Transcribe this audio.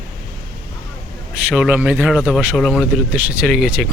শৌলা মৃধার অথবা শৌলা মৃধির উদ্দেশ্যে ছেড়ে গিয়েছে।